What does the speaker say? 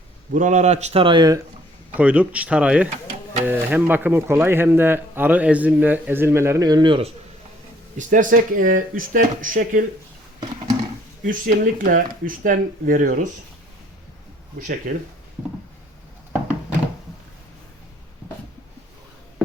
Buralara çıtarayı koyduk. Çıtarayı. Hem bakımı kolay hem de arı ezilmelerini önlüyoruz. İstersek üstten şu şekil üst yemlikle üstten veriyoruz. Bu şekil.